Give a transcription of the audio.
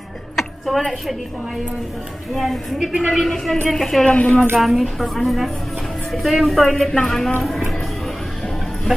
So, wala siya dito ngayon. Yan. Hindi pinalinis lang dyan kasi walang gumagamit. Pang ano na. Ito yung toilet ng ano.